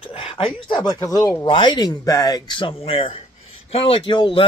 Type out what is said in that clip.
I used to have like a little riding bag somewhere, kind of like the old